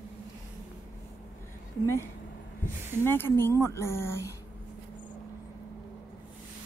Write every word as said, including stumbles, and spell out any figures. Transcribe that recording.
เป็นแม่ เป็นแม่คะนิ้งหมดเลย